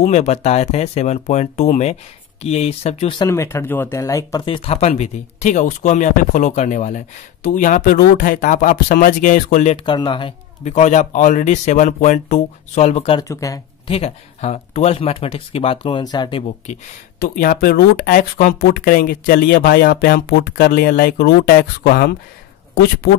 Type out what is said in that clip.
में बताए थे 7.2 में कि ये सब्स्टिट्यूशन मेथड जो होते हैं लाइक प्रतिस्थापन विधि, ठीक है, उसको हम यहाँ पे फॉलो करने वाले हैं। तो यहाँ पे रूट है तो आप समझ गए इसको लेट करना है, because आप ऑलरेडी 7.2 सॉल्व कर चुके हैं, ठीक है। हाँ, 12th mathematics की बात करूँ एनसीईआरटी बुक की, तो यहाँ पे रूट एक्स को हम पुट करेंगे। चलिए भाई यहाँ पे हम पुट कर लिए, like root x को हम कुछ पुट।